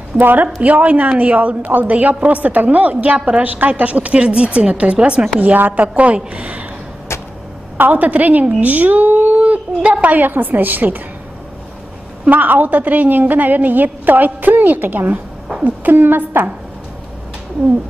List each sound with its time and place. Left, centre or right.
0.2 s a woman's voice: right
0.6 s a woman's voice: right
5.4 s a woman's voice: right
7.7 s a woman's voice: right
12.3 s a woman's voice: right